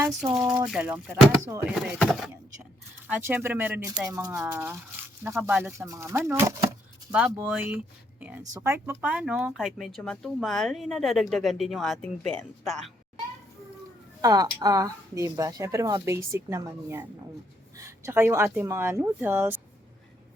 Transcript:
Piraso, dalawang piraso, eh ready na yan dyan. At syempre meron din tayong mga nakabalot na mga manok, baboy. Ayan. So kahit papaano, kahit medyo matumal, eh, nadadagdagan din yung ating benta. Diba? Syempre mga basic naman yan. Tsaka yung ating mga noodles.